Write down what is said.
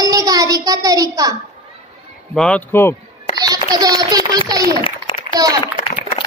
निगारी का तरीका। बहुत खूब। ये आपका जवाब बिल्कुल सही है। जवाब।